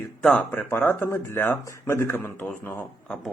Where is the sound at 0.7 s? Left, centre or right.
Left.